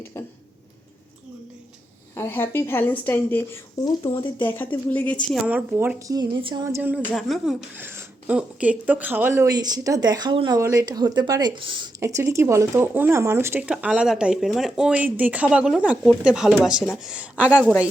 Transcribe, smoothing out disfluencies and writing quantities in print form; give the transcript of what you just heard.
আর happy Valentine day. ও তোমাদের দেখাতে ভুলে গেছি, আমার বর কি এনেছে আমার জন্য জানো? ও কেক তো খাওয়ালোই, সেটা দেখাও না বলো, এটা হতে পারে? অ্যাকচুয়ালি কি বলো তো, ও না মানুষটা একটু আলাদা টাইপের, মানে ও এই দেখাবাগুলো না করতে ভালোবাসে না, আগাগোড়াই।